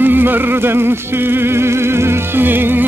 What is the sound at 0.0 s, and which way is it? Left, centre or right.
Music, right.